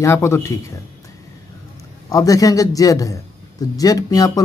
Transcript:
यहाँ पर तो ठीक है। अब देखेंगे जेड है, तो जेड यहाँ पर।